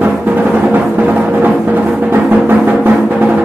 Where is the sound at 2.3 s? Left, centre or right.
Right.